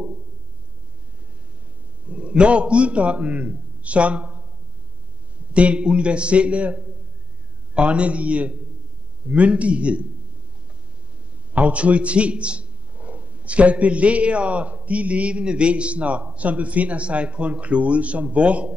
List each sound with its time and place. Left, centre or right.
2.0 s a man's voice: right
5.5 s a man's voice: right
11.5 s a man's voice: right